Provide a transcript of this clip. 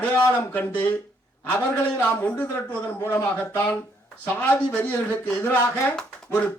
அடையாளம் கண்டு அவர்களை நாம் ஒன்று திரட்டுவதன் மூலமாகத்தான் சாதி வெறியர்களுக்கு எதிராக ஒரு